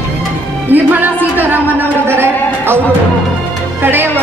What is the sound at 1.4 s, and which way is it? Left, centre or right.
Speech, right.